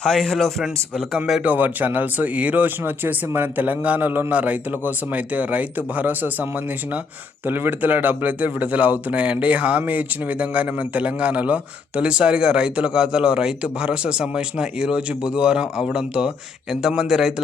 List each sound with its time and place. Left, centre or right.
0.0 s a man's voice: centre
1.5 s a man's voice: right; by 17.3 s centre